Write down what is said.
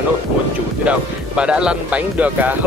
Nội, một chủ từ đầu và đã lăn bánh được.